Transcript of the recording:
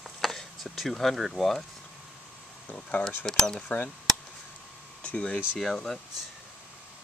It's a 200 watt. Little power switch on the front, two AC outlets.